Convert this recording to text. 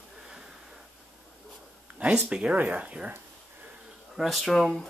Nice big area here. Restroom.